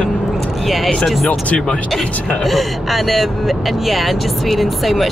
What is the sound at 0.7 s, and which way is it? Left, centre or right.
Speech, centre.